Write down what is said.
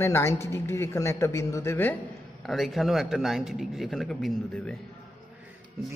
90 ডিগ্রির এখানে একটা বিন্দু দেবে, আর এখানেও একটা 90 ডিগ্রি এখানে একটা বিন্দু দেবে।